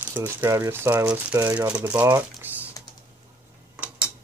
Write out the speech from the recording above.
So just grab your Siless bag out of the box.